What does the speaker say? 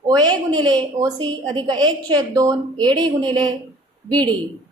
OA गुणिले OC अधिक 1/2 AD गुणिले BD.